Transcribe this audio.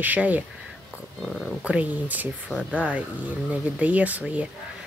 Захищає українців, да, і не віддає своє.